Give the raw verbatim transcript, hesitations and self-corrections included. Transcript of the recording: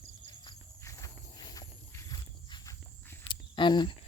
อัน